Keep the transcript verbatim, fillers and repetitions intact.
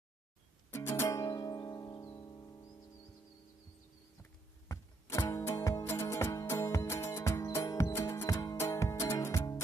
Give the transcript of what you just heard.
(no speech)